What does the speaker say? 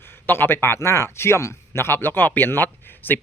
ต้องเอาไปปาดหน้าเชื่อมนะครับ แล้วก็เปลี่ยนน็อต10